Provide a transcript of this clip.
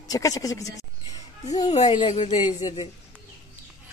Chaka chaka chaka chaka. Zobaila gudeyse.